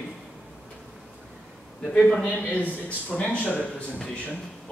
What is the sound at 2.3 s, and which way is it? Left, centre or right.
A man's voice, left.